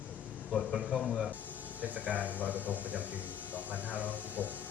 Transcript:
ตรวจคนเข้าเมืองเทศกาลลอยกระทงประจำปี 2566